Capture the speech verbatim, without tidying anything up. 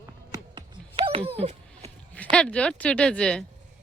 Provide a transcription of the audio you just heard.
বিরাট জোর ছুটেছে।